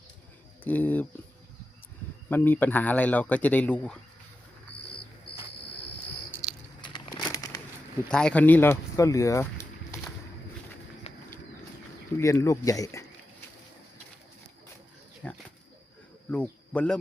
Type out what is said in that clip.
คือมันมีปัญหาอะไรเราก็จะได้รู้ สุดท้ายคราวนี้เราก็เหลือ ทุเรียนลูกใหญ่ เนี่ย ลูกเบอเริ่ม